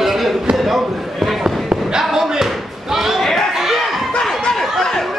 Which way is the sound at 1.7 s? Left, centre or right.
Centre.